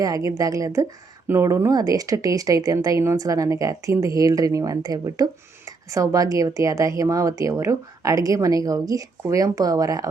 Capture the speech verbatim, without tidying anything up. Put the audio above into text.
ಆಗಿದ್ದಾಗಲೇ ಅದು ನೋಡೋನು, ಅದು ಎಷ್ಟು ಟೇಸ್ಟ್ ಐತೆ ಅಂತ ಇನ್ನೊಂದು ಸಲ ನನಗೆ ತಿಂದು ಹೇಳ್ರಿ ನೀವು ಅಂತ ಹೇಳ್ಬಿಟ್ಟು ಸೌಭಾಗ್ಯವತಿಯಾದ ಹೇಮಾವತಿಯವರು ಅಡುಗೆ ಮನೆಗೆ ಹೋಗಿ ಕುವೆಂಪು ಅವರ.